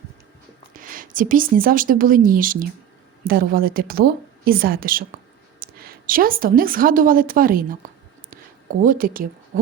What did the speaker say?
Ці пісні завжди були ніжні, дарували тепло і затишок. Часто в них згадували тваринок – котиків,